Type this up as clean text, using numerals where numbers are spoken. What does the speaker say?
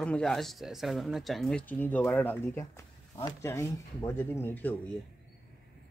और मुझे आज ऐसा लग रहा है चाय में चीनी दोबारा डाल दी क्या, आज चाय बहुत ज़्यादा मीठी हो गई है।